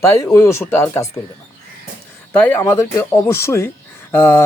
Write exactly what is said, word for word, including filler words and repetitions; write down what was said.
তাই ওই ওষুধটা আর কাজ করবে না। তাই আমাদেরকে অবশ্যই।